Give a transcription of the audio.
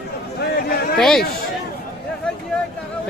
23।